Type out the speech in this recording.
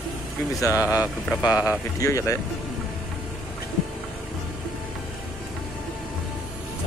Ini bisa beberapa video ya, Lek.